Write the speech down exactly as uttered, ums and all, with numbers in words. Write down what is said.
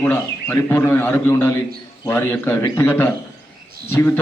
కూడా పరిపూర్ణమైన ఆరోగ్యం ఉండాలి. వారి యొక్క వ్యక్తిగత జీవితం.